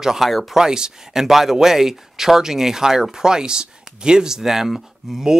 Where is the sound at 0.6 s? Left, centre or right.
Centre.